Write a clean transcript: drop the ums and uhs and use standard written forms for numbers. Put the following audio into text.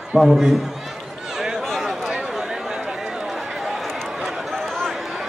Và hội ý.